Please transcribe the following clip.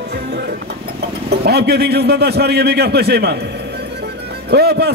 Olib keting, chiziqdan tashqariga bekor tashlayman.